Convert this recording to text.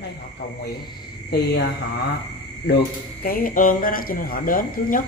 Đây họ cầu nguyện thì họ được cái ơn đó đó, cho nên họ đến thứ nhất.